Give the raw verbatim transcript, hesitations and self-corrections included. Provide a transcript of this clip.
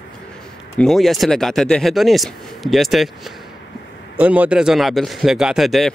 Nu este legată de hedonism. Este în mod rezonabil legată de